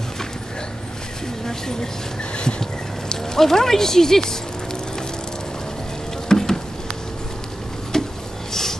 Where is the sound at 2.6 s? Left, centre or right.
Centre.